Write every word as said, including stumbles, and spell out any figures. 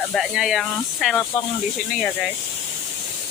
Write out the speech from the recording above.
Mbaknya yang selpong di sini ya guys.